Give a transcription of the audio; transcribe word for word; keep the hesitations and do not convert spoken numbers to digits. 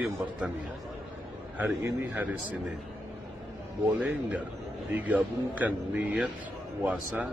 Yang bertanya, hari ini hari Senin, boleh enggak digabungkan niat puasa?